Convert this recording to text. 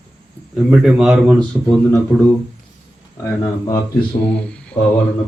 ఎమ్మటే మారు మనసు పొందినప్పుడు ఆయన బాప్తిసం కావాలన్నప్పుడు.